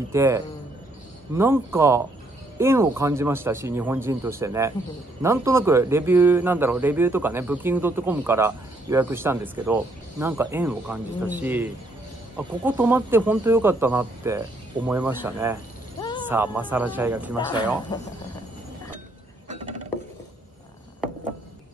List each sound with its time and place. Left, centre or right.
0.1 s speech: centre
16.0 s a sound: centre
16.3 s a man's voice: centre
17.9 s speech: centre